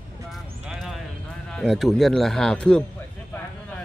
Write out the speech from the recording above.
Chủ nhân là Hà Phương.